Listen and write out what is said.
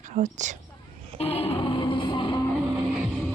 হচ্ছে।